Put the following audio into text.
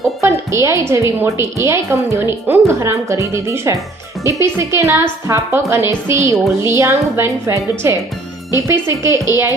Open AI જેવી મોટી AI કંપનીઓની ઊંઘ હરામ કરી દીધી છે. ડીપસીકના સ્થાપક અને સીઈઓ લિયાંગ વેનફેંગ છે. ડીપસીકે એઆઈ.